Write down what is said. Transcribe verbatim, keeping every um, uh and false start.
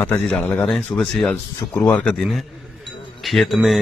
माता जी झाड़ा लगा रहे हैं सुबह से। आज शुक्रवार का दिन है, खेत में।